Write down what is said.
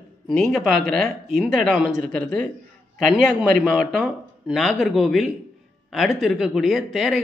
நீங்கள் பார்க்குற இந்த இடம் அமைஞ்சிருக்கிறது கன்னியாகுமரி மாவட்டம் நாகர்கோவில் அடுத்து இருக்கக்கூடிய தேரை.